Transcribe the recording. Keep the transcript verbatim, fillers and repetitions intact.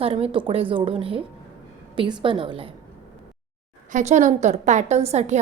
मी तुकडे जोडून हे पीस बनवलं आहे. ह्याच्यानंतर पॅटर्नसाठी.